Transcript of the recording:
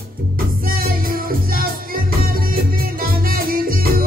Say you just gonna live in a negative.